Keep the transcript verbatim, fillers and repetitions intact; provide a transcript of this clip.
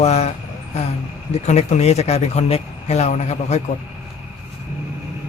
อ่า disconnect ตรงนี้จะกลายเป็น connect ให้เรานะครับ เราค่อยกด